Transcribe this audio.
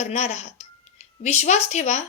करणार आहात. विश्वास ठेवा.